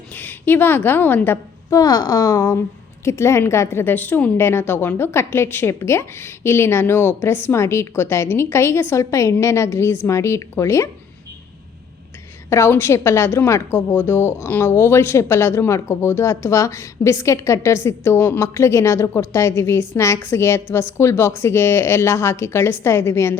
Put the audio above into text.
ಇವಾಗ ಒಂದಪ್ಪ ಕಿತ್ತಳೆ ಹಣ್ಣು ಗಾತ್ರದಷ್ಟು ಉಂಡೆನ ತೊಗೊಂಡು ಕಟ್ಲೆಟ್ ಶೇಪ್ಗೆ ಇಲ್ಲಿ ನಾನು ಪ್ರೆಸ್ ಮಾಡಿ ಇಟ್ಕೋತಾ ಇದ್ದೀನಿ. ಕೈಗೆ ಸ್ವಲ್ಪ ಎಣ್ಣೆನ ಗ್ರೀಸ್ ಮಾಡಿ ಇಟ್ಕೊಳ್ಳಿ. ರೌಂಡ್ ಶೇಪಲ್ಲಾದರೂ ಮಾಡ್ಕೋಬೋದು, ಓವಲ್ ಶೇಪಲ್ಲಾದರೂ ಮಾಡ್ಕೋಬೋದು, ಅಥವಾ ಬಿಸ್ಕೆಟ್ ಕಟ್ಟರ್ಸ್ ಇತ್ತು, ಮಕ್ಳಿಗೇನಾದರೂ ಕೊಡ್ತಾಯಿದ್ದೀವಿ ಸ್ನ್ಯಾಕ್ಸ್ಗೆ ಅಥವಾ ಸ್ಕೂಲ್ ಬಾಕ್ಸಿಗೆ ಎಲ್ಲ ಹಾಕಿ ಕಳಿಸ್ತಾ ಇದ್ದೀವಿ ಅಂದರೆ.